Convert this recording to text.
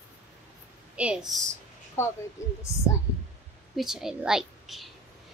Is covered in design, which I like.